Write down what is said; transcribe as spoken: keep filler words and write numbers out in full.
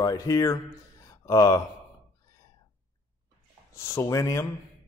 Right here, uh, selenium.